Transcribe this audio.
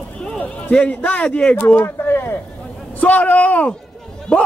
Tieni, dai a Diego! Solo!